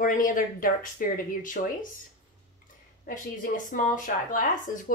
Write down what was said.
Or any other dark spirit of your choice. I'm actually using a small shot glass as